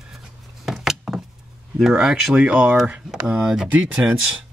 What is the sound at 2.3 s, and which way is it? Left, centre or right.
Speech, right.